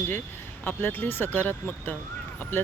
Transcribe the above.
म्हणजे आपल्यातली सकारात्मकता, आपल्या.